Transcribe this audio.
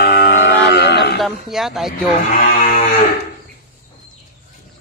23.500.000 giá tại chuồng.